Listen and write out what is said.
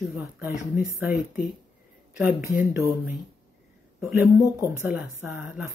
Tu vas? Ta journée, ça a été. Tu as bien dormi. Donc, les mots comme ça, là, ça, la